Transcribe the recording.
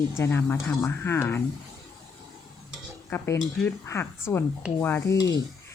จะนำมาทำอาหาร ก็เป็นพืชผักสวนครัวที่